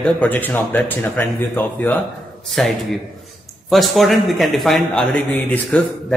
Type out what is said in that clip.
The projection of that in a front view, top view or side view. First quadrant we can define, already we discussed,